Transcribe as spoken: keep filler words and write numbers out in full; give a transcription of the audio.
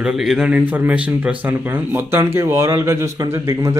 ఇదండి ఇన్ఫర్మేషన్ ప్రస్తుతానికి. మొత్తానికి ఓవరాల్గా చూసుకుంటే దిగుమతి.